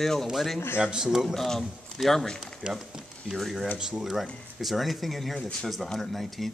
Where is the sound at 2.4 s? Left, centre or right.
Centre.